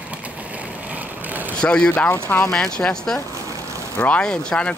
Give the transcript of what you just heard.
So you downtown Manchester, right in China.